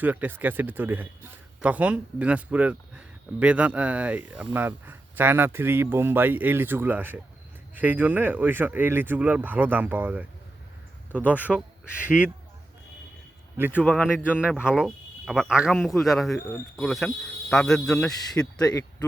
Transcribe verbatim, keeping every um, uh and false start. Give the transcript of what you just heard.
একটা স্ক্যাসিটি তৈরি হয়। তখন দিনাজপুরের বেদান আপনার চায়না থ্রি, বোম্বাই এই লিচুগুলো আসে, সেই জন্যে ওই সব এই লিচুগুলোর ভালো দাম পাওয়া যায়। তো দর্শক, শীত লিচু বাগানের জন্যে ভালো, আবার আগাম মুকুল যারা করেছেন তাদের জন্য শীতটা একটু।